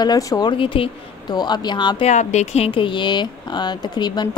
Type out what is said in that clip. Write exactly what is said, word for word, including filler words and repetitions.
Colour छोड़ गई थी। तो अब यहाँ पे आप देखें कि ये तकरीबन।